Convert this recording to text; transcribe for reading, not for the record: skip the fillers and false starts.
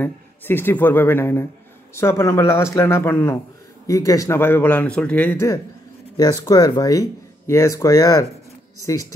64 pi by 9. So அப்போ நம்ம லாஸ்ட்டில் என்ன பண்ணணும்? ஈக்குவேஷன் ஆஃப் ஹைபர்போலான்னு சொல்லிட்டு எழுதிட்டு s square by a square 60.